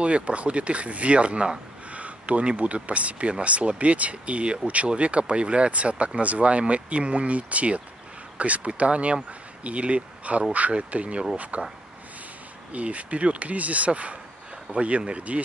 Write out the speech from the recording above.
Человек проходит их верно, то они будут постепенно слабеть, и у человека появляется так называемый иммунитет к испытаниям или хорошая тренировка. И в период кризисов, военных действий,